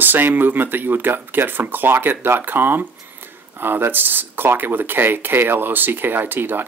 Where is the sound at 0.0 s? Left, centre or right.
Right.